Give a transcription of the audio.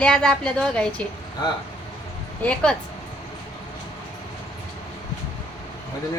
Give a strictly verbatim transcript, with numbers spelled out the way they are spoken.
आज आपल्या दोघायचे. हा. एकच. म्हणजे.